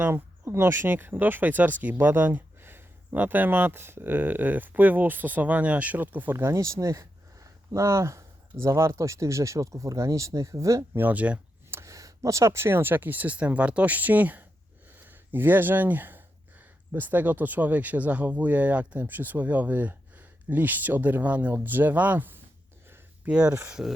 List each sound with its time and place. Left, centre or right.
0.1 s speech: right
10.9 s speech: right
11.7 s speech: right
23.3 s speech: centre